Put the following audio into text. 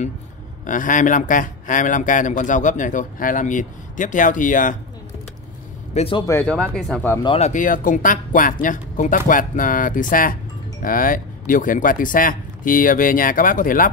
25k, 25k trong con dao gấp này thôi, 25.000. Tiếp theo thì bên shop về cho bác cái sản phẩm đó là cái công tắc quạt nhá, công tắc quạt từ xa. Đấy, điều khiển quạt từ xa. Thì về nhà các bác có thể lắp.